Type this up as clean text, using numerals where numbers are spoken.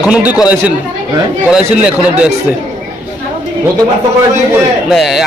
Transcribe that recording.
এখন অবধি করাইছেন? করাইছেন না এখন অবধি এক্স রে? গতবার তো করাইছি উপরে। না।